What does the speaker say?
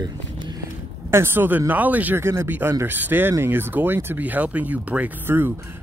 And so the knowledge you're going to be understanding is going to be helping you break through.